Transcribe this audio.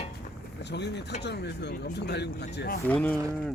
정윤이 타점에서 엄청 달리고 갔지. 오늘.